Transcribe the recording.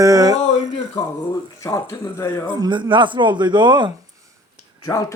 O önce kaldı. O Çaltılı'da ya. Nasıl olduydu o? Çaltı.